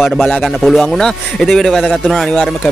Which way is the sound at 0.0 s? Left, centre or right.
Centre.